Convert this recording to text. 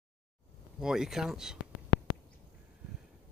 Right, you cunts.